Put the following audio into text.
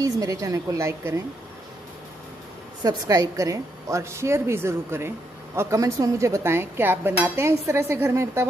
Please मेरे channel को like करें, सब्सक्राइब करें और शेयर भी ज़रूर करें। और कमेंट्स में मुझे बताएं कि आप बनाते हैं इस तरह से घर में तवा।